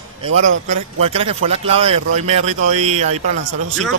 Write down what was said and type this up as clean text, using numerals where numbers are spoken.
Eduardo, ¿cuál crees que fue la clave de Roy Merritt hoy ahí para lanzar esos cinco?